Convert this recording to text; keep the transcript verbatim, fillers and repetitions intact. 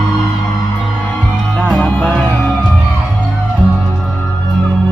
น่ารักมาก